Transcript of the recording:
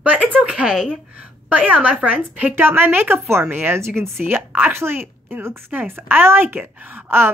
But it's okay. But yeah, my friends picked out my makeup for me, as you can see. Actually, it looks nice. I like it.